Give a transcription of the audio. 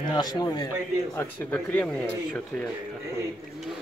На основе оксида кремния, что-то я такой.